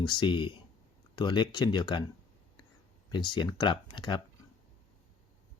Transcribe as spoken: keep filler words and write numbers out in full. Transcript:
สี่ ตัวเล็กเช่นเดียวกัน เป็นเสียงกลับนะครับ